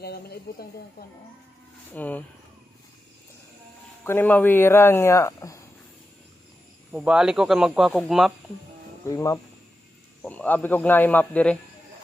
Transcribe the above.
Kani ibutang doon kon oh. Kani mawira niya. Mubalik ko kay magkuha kog map. Koy map. Abi kog naay map dire.